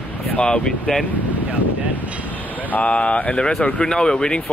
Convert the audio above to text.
Yeah. With Dan. Yeah, with Dan. And the rest of the crew. Now we're waiting for.